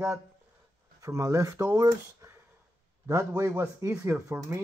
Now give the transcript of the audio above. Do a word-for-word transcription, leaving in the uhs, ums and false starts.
Got from my leftovers. That way was easier for me.